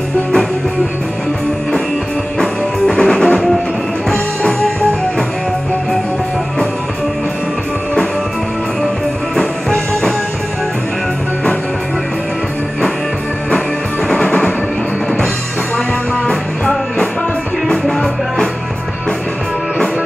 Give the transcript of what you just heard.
Why am I on the bus to Calfax?